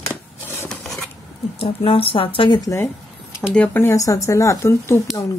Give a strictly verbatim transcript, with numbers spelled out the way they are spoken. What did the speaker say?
इथे आपला साचा घेतलाय. आधी आपण या साच्याला आतून तूप लावून.